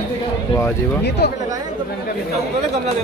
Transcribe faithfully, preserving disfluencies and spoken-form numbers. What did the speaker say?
वाह जी वाह।